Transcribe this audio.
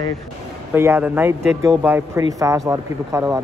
But yeah, the night did go by pretty fast. A lot of people caught a lot